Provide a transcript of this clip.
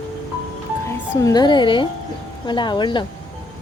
काय सुंदर आहे रे, मला आवडलं.